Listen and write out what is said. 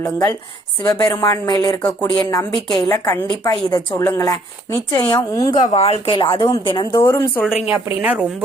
சொல்லுங்கள். சிவபெருமான் மேல் இருக்கக்கூடிய நம்பிக்கையில கண்டிப்பா இதை சொல்லுங்களேன். நிச்சயம் உங்க வாழ்க்கையில, அதுவும் தினந்தோறும் சொல்றீங்க அப்படின்னா ரொம்ப